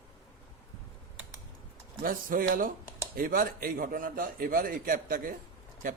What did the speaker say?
ব্যাস, হয়ে গেল। এবার এই ঘটনাটা, এবার এই ক্যাপটাকে।